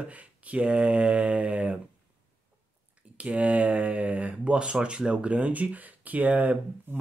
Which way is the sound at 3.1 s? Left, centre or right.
Right.